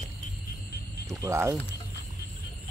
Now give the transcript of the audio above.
Chuột lỡ.